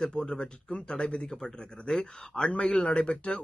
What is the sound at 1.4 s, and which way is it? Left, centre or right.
Speech, centre.